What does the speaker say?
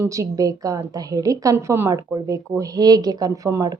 ಇಂಚಿಗೆ ಬೇಕಾ ಅಂತ ಹೇಳಿ ಕನ್ಫರ್ಮ್ ಮಾಡ್ಕೊಳ್ಬೇಕು. ಹೇಗೆ ಕನ್ಫರ್ಮ್.